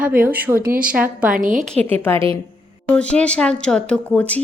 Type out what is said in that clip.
ভাবেও সজনে শাক বানিয়ে খেতে পারেন। সজনে শাক যত কচি